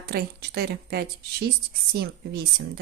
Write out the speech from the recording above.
3, 4, 5, 6, 7, 8.